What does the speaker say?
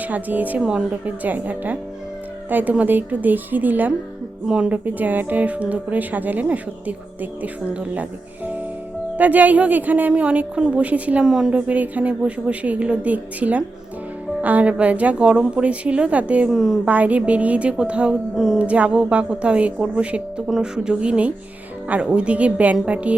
সাজিয়েছে মণ্ডপের জায়গাটা, তাই তোমাদের একটু দেখিয়ে দিলাম। মণ্ডপের জায়গাটা সুন্দর করে সাজালে না সত্যি খুব দেখতে সুন্দর লাগে। তা যাই হোক, এখানে আমি অনেকক্ষণ বসেছিলাম মণ্ডপের এখানে বসে বসে এগুলো দেখছিলাম। আর যা গরম পড়েছিল তাতে বাইরে বেরিয়ে যে কোথাও যাব বা কোথাও এ করবো সেটা তো কোনো সুযোগই নেই। আর ওইদিকে ব্যান্ড পার্টি।